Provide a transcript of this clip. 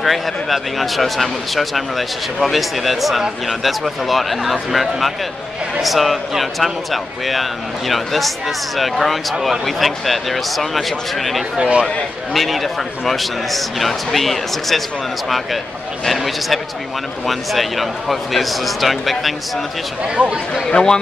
Very happy about being on Showtime with the Showtime relationship. Obviously, that's worth a lot in the North American market. So, time will tell. We, this is a growing sport. We think that there is so much opportunity for many different promotions, to be successful in this market, and we're just happy to be one of the ones that, hopefully is doing big things in the future. And one